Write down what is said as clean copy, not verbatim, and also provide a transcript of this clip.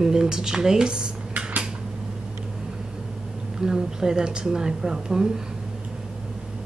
Vintage Lace. And I'll apply that to my brow bone.